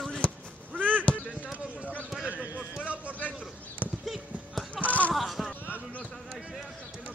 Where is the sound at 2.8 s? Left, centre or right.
Right.